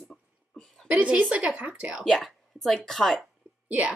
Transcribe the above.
But it tastes like a cocktail. Yeah. It's like cut. Yeah.